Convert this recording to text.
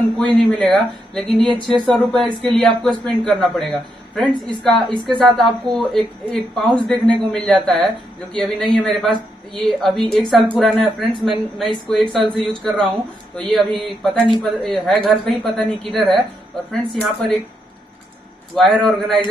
कोई नहीं मिलेगा, लेकिन ये 600 रुपए इसके लिए आपको स्पेंड करना पड़ेगा। फ्रेंड्स, इसके साथ आपको एक पाउच देखने को मिल जाता है, जो कि अभी नहीं है मेरे पास, ये अभी एक साल पुराना है। फ्रेंड्स, मैं इसको एक साल से यूज कर रहा हूँ, तो ये अभी पता नहीं है घर पे ही, पता नहीं किधर है। और फ्रेंड्स, यहाँ पर एक वायर ऑर्गेनाइजर।